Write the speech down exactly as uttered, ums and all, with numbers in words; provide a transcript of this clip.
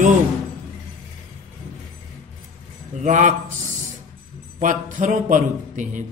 जो रॉक्स पत्थरों पर उगते हैं।